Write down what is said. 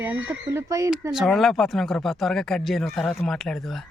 ఎంత పులుపు అయి ఉంటుంది. చూడలేకపోతున్నాం కృప, త్వరగా కట్ చేయను, తర్వాత మాట్లాడదువా.